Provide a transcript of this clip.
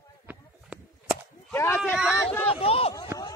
क्या।